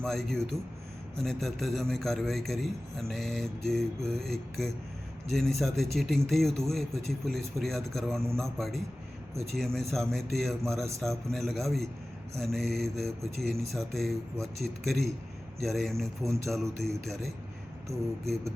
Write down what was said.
આવી ગયું હતું અને તરત જ અમે કાર્યવાહી કરી અને જે એક જેની સાથે ચીટિંગ થયું હતું એ પછી પોલીસ ફરિયાદ કરવાનું ના પાડી. પછી અમે સામેથી અમારા સ્ટાફને લગાવી અને પછી એની સાથે વાતચીત કરી. જ્યારે એમને ફોન ચાલુ થયું ત્યારે તો કે.